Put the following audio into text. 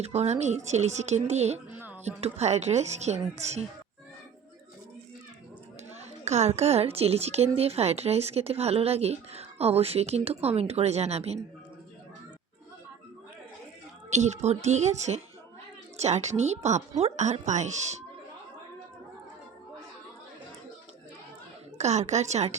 এরপর আমি chilli chicken দিয়ে একটু ফ্রায়েড রাইস খেয়ে নিচ্ছি। কার কার চিলি চিকেন দিয়ে ফ্রায়েড রাইস খেতে ভালো লাগে অবশ্যই কিন্তু কমেন্ট করে জানাবেন। এরপর দিয়ে গেছে চাটনি, পাঁপড় আর পায়েস। কার কার চাটনি।